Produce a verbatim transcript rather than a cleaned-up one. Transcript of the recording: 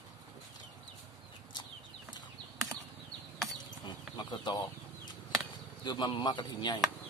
มะเขือตอ หรือมันมะกระถินใหญ่